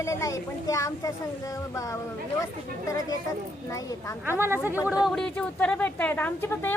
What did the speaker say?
केलेलं आहे, पण ते आमच्या संघ व्यवस्थित उत्तर देतच नाहीयेत. आम्हाला सगळी उडवा उडवीची उत्तरं भेटतायत. आमची फक्त.